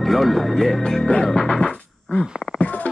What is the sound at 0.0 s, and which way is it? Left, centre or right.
Speech, centre.